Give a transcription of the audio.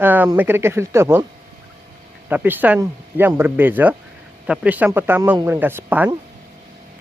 Mechanical filter pun tapisan yang berbeza. Tapisan pertama menggunakan span.